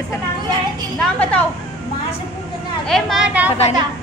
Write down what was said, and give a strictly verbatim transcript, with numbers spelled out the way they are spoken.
नाम बताओ। ए माँ नाम बता।